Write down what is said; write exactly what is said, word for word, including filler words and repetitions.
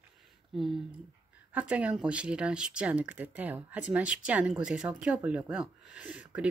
음, 확장형 거실이라 쉽지 않을 것 같아요. 하지만 쉽지 않은 곳에서 키워보려고요. 그리고